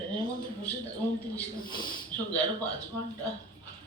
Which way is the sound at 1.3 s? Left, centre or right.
Centre.